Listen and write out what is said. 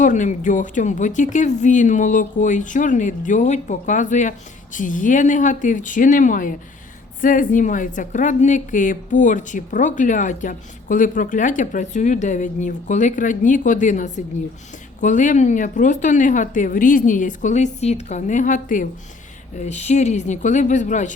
Чорним дьогтем, бо тільки він молоко і чорний дьоготь показує, чи є негатив, чи немає. Це знімаються крадники, порчі, прокляття. Коли прокляття, працюю 9 днів, коли краднік 11 днів, коли просто негатив, різні є, коли сітка, негатив, ще різні, коли безбраччя.